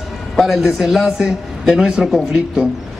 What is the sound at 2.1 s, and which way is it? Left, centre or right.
Speech, centre.